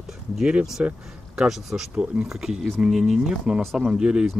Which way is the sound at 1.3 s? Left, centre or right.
Centre.